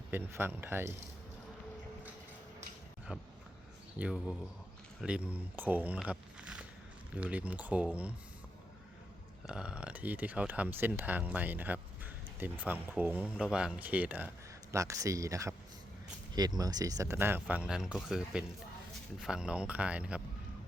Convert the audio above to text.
เป็นฝั่งไทย ครับ อยู่ ริมโขงนะครับ อยู่ริมโขง ที่ที่เขาทำเส้นทางใหม่นะครับ ริมฝั่งโขงระหว่างเขต หลักสี่นะครับ เขตเมืองศรีสัตนาคฝั่งนั้นก็คือเป็นฝั่งหนองคายนะครับ